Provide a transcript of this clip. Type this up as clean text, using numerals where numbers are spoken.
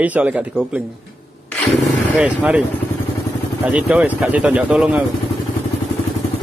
Iso lek gak dikopling. Wes, mari. Gak sido wis, gak sido njaluk tolong aku.